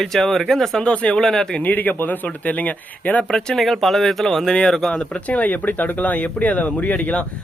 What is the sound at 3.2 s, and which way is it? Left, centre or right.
Speech, centre.